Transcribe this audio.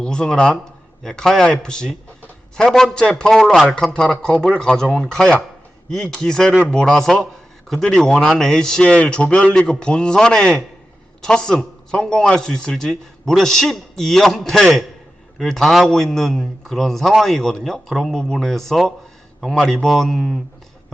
우승을 한 카야 FC, 세 번째 파울로 알칸타라 컵을 가져온 카야, 이 기세를 몰아서 그들이 원하는 ACL 조별리그 본선의 첫승 성공할 수 있을지, 무려 12연패를 당하고 있는 그런 상황이거든요. 그런 부분에서 정말 이번